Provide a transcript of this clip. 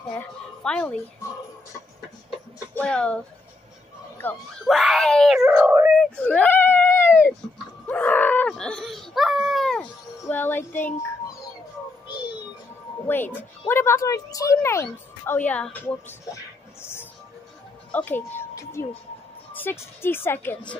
Yeah, finally. Well, go. Well, I think. Wait, what about our team names? Oh yeah, whoops. Okay, give you 60 seconds.